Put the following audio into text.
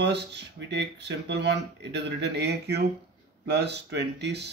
First we take simple one. It is written a cube plus 26.